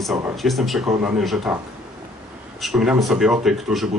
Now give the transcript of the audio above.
Jestem przekonany, że tak. Przypominamy sobie o tych, którzy